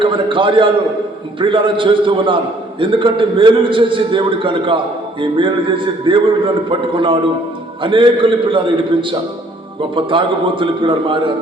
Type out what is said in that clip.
అనేకమైన కార్యాలు ప్రియులారా చేస్తూ ఉన్నాను. ఎందుకంటే మేలులు చేసి దేవుడు కనుక ఈ మేలు చేసి దేవుడు నన్ను పట్టుకున్నాడు. అనేకులు పిల్లలు విడిపించారు. గొప్ప తాగుబోతులు పిల్లలు మారారు.